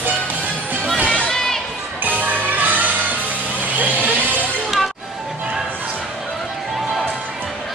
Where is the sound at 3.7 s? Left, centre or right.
Right.